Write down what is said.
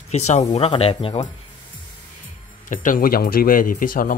Phía sau cũng rất là đẹp nha các bác. Đặc trưng của dòng JB thì phía sau nó.